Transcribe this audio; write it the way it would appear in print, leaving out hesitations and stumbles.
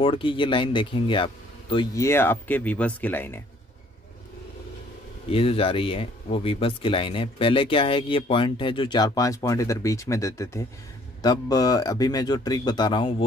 Board की ये line देखेंगे आप तो ये आपके वीबस की लाइन है, ये जो जा रही है वो वीबस की लाइन है। पहले क्या है कि ये पॉइंट है जो 4-5 पॉइंट इधर बीच में देते थे, तब अभी मैं जो ट्रिक बता रहा हूँ वो।